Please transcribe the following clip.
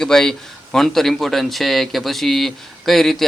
કે ભાઈ ભણતર ઇમ્પોર્ટન્ટ છે કે પછી કઈ રીતે.